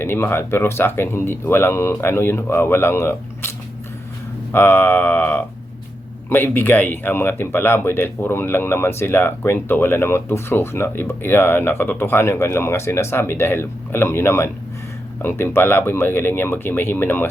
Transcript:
Ni Mahal. Pero sa akin hindi, walang ano yun, walang maibigay ang mga Team Palaboy dahil puro lang naman sila kwento, wala namang to proof na, na katotohanan yung kanilang mga sinasabi dahil alam niyo naman ang Team Palaboy magaling niya maghimay-himay ng mga.